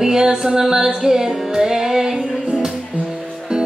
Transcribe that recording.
Yeah, something about it's getting late.